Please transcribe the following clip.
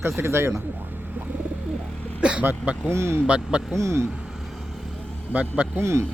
কাছ থেকে যাইও না। বাক বাকুম বাক বাকুম বাক বাকুম।